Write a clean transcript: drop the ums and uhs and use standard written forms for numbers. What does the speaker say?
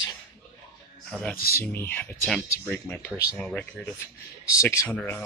Are about to see me attempt to break my personal record of 600.